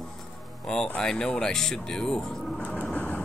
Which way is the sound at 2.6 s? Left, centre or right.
Centre.